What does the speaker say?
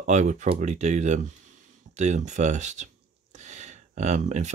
I would probably do them first. In